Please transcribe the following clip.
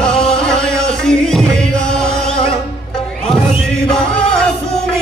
林が足場。